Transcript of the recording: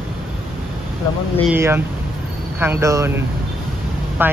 แล้วมันมี ทางเดิน ไป